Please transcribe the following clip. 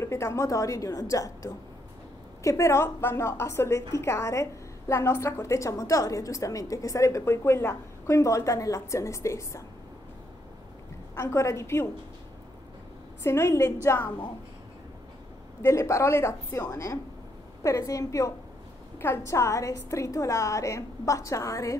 Proprietà motorie di un oggetto, che però vanno a solleticare la nostra corteccia motoria, giustamente, che sarebbe poi quella coinvolta nell'azione stessa. Ancora di più, se noi leggiamo delle parole d'azione, per esempio calciare, stritolare, baciare,